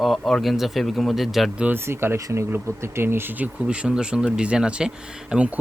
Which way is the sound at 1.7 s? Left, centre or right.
Right.